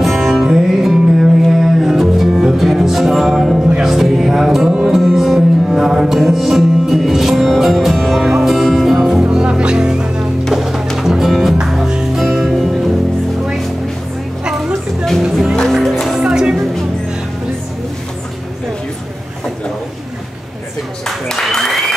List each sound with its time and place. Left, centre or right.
0.0 s music: centre
9.3 s music: centre
14.4 s a sound: centre
15.7 s music: centre
16.1 s music: centre
21.3 s applause: centre